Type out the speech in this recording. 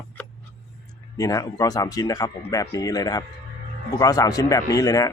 นี่นะอุปกรณ์ 3 ชิ้นนะครับ ผมแบบนี้เลยนะครับ อุปกรณ์ 3 ชิ้นแบบนี้เลยนะ